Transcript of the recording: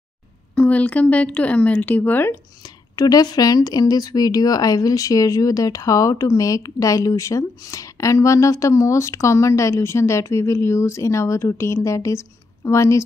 Welcome back to MLT World. Today friends, in this video I will share you that how to make dilution, and one of the most common dilution that we will use in our routine, that is 1.